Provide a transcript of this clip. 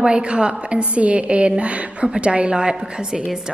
Wake up and see it in proper daylight because it is